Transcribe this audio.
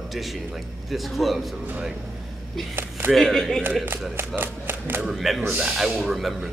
Auditioning like this close. It was like very, very upsetting. So I remember that. I will remember.